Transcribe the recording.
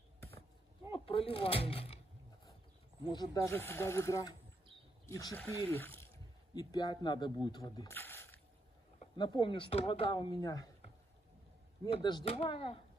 Вот проливаем. Может, даже сюда ведра и 4, и 5 надо будет воды. Напомню, что вода у меня не дождевая.